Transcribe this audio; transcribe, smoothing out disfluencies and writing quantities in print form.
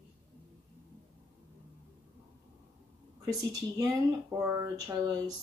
Chrissy Teigen or Charlize